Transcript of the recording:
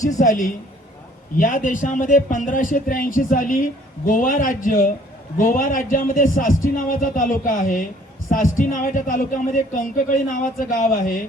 साली या देशामध्ये 1583 साली गोवा राज्य, गोवा राज्यामध्ये साष्टी नावाचा तालुका आहे. साष्टी नावाच्या तालुक्यामध्ये कंककळी नावाचं गाव आहे.